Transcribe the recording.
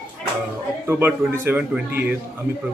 October 27, 28 आमी.